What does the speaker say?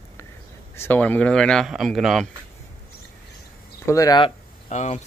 So what I'm gonna do right now, I'm gonna pull it out.